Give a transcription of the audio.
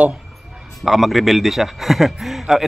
Baka magrebelde siya.